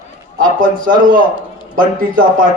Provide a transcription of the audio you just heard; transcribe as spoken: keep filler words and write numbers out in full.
आपण सर्व बंटीचा पाठ.